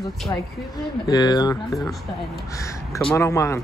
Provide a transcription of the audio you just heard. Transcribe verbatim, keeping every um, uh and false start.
So zwei Kübel mit einer Ja, ja, ja. Pflanze und Steine. Können wir noch machen.